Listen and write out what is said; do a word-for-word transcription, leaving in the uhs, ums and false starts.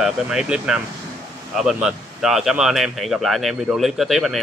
Cái máy Flip năm ở bên mình. Rồi, cảm ơn anh em, hẹn gặp lại anh em video clip kế tiếp anh em.